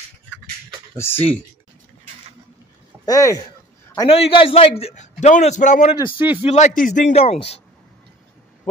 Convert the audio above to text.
Let's see. Hey, I know you guys like donuts, but I wanted to see if you like these ding-dongs.